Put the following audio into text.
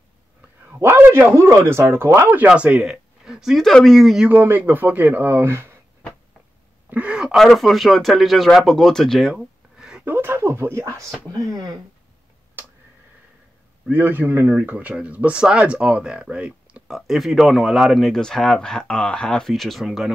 Why would y'all, who wrote this article? Why would y'all say that? So you tell me you gonna make the fucking artificial intelligence rapper go to jail? Yo, what type of, yeah, man. Real human RICO charges. Besides all that, right? If you don't know, a lot of niggas have features from Gunna.